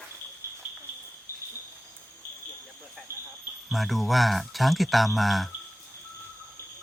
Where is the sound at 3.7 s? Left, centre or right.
Centre.